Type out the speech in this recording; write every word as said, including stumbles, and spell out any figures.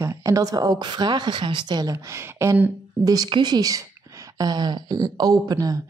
En dat we ook vragen gaan stellen en discussies uh, openen.